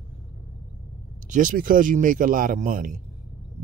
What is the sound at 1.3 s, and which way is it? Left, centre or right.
Speech, right.